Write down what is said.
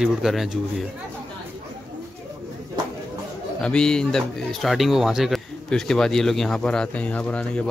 Distribute कर रहे हैं जूस ये। अभी इन the starting वो वहाँ से, फिर उसके बाद ये लोग यहाँ पर आते हैं। यहाँ पर आने के बाद।